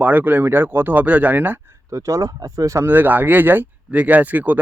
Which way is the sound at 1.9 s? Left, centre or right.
Right.